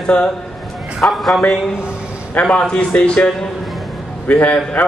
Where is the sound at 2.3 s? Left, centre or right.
Left.